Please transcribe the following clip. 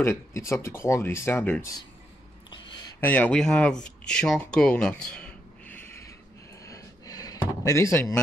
That it's up to quality standards. And yeah, we have Choconut. At least I